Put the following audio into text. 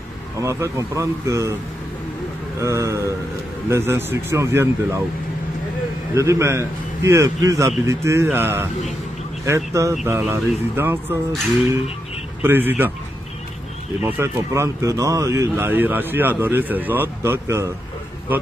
On m'a fait comprendre que les instructions viennent de là-haut. Je dis, mais qui est plus habilité à être dans la résidence du président? Ils m'ont fait comprendre que non, la hiérarchie a donné ses ordres, donc.